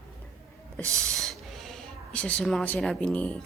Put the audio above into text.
Tapos, isa sa mga sinabi ni